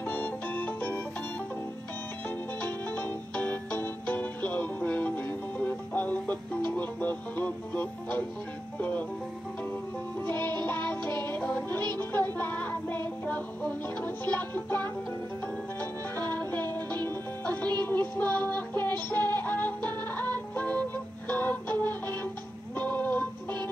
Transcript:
חברים זה על בטוח, נכון זאת השיטה. זה לזה עוזרים כל פעם בתוך ומחוץ לכיתה. חברים עוזרים לשמוח כשאתה עצוב. חברים נותנים.